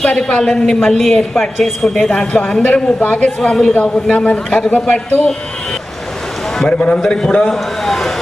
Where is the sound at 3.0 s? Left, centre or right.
Left.